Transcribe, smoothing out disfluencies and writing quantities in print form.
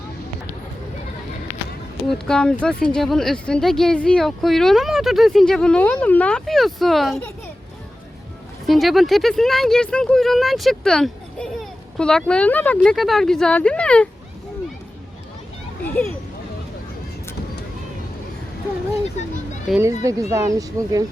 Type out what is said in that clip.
Utku Hamza sincapın üstünde geziyor. Kuyruğuna mı oturdun sincapın oğlum? Ne yapıyorsun? Sincapın tepesinden girsin, kuyruğundan çıktın. Kulaklarına bak ne kadar güzel, değil mi? Deniz de güzelmiş bugün.